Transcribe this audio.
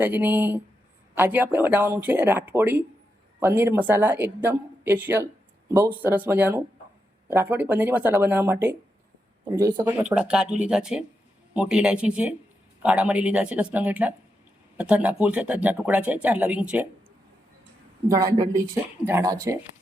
માતાજીની. આજે આપણે બનાવવાનું છે રાઠોડી પનીર મસાલા, એકદમ સ્પેશિયલ, બહુ સરસ મજાનું રાઠોડી પનીર મસાલા બનાવવા માટે તમે જોઈ શકો છો, થોડા કાજુ લીધા છે, મોટી ઇલાયચી છે, કાળા મરી લીધા છે 10 નંગ એટલા, પથ્થરના ફૂલ છે, તજના ટુકડા છે, 4 લવિંગ છે, ધણાની દંડી છે, ધાણા છે.